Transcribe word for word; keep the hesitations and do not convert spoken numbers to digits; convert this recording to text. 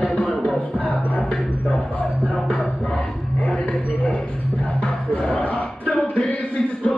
Still dance, just.